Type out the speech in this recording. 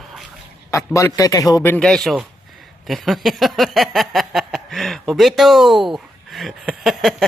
At balik tayo kay Hobin, guys, oh. Hobito!